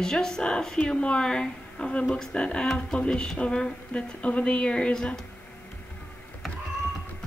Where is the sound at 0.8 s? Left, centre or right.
Left.